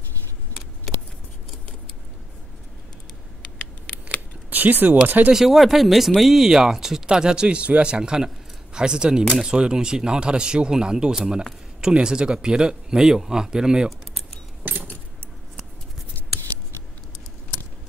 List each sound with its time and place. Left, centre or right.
3.5 s scissors: left
4.5 s speech: right
5.3 s speech: centre
14.6 s keys jangling: right